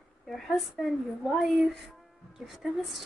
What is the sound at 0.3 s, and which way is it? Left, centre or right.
A woman's voice, centre.